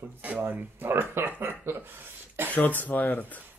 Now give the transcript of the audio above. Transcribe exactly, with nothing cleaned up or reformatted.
Vzdělání. Shots fired.